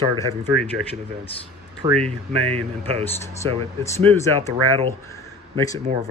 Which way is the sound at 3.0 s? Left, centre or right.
Centre.